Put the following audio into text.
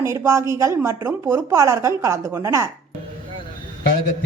நிர்வாகிகள் மற்றும் பொறுப்பாளர்கள் கலந்து கொண்டனர். கழகத்தின்.